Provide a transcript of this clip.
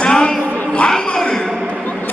가장 왕관을.